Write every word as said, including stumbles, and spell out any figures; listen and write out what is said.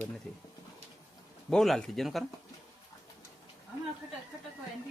નથી, બહુ લાલ થઈ જાય એનું કારણ. હમણાં ખટક ખટક હોય.